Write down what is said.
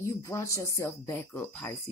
You brought yourself back up, Pisces.